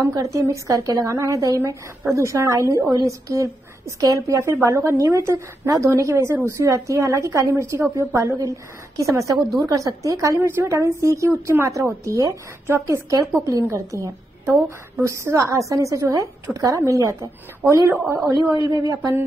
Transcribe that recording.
कम करती है। मिक्स करके लगाना है दही में। प्रदूषण, ऑयली स्कैल्प या फिर बालों का नियमित न धोने की वजह से रूसी हो जाती है। हालांकि काली मिर्ची का उपयोग बालों की समस्या को दूर कर सकती है। काली मिर्ची में विटामिन सी की उच्च मात्रा होती है जो आपके स्कैल्प को क्लीन करती है, तो रूसी से आसानी से जो है छुटकारा मिल जाता है। ऑलिव ऑयल में भी अपन।